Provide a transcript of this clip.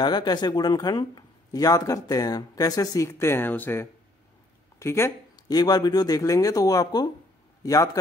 कैसे गुणनखंड याद करते हैं, कैसे सीखते हैं उसे। ठीक है, एक बार वीडियो देख लेंगे तो वो आपको याद।